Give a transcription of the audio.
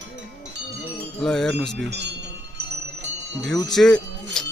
ल हेर्नुहोस् view, view चाहिँ।